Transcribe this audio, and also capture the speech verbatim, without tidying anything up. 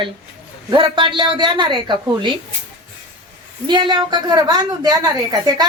घर पाडल्यावर देणार आहे का खोली? मेल्यावर का घर बांधून देणार आहे का ते? काय?